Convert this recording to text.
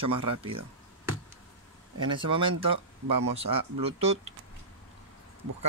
Más rápido. En ese momento vamos a Bluetooth, buscamos.